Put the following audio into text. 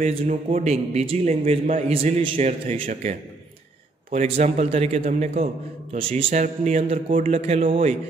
લેંગ્વેજનું coding બીજી લેંગ્વેજમાં easily share થઈ શકે. ફોર એક્ઝામ્પલ તરીકે તમને કહું તો સી શાર્પની અંદર કોડ લખેલો હોય.